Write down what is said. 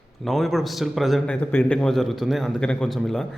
ఇప్పుడు still present అయితే painting work జరుగుతుంది, అందుకనే కొంచెం ఇలా.